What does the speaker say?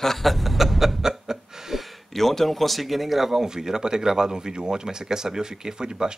E ontem eu não consegui nem gravar um vídeo. Era pra ter gravado um vídeo ontem, mas você quer saber, eu fiquei foi debaixo.